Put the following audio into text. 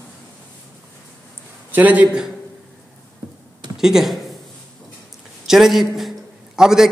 चलें जी, ठीक है, चलें जी। अब देख।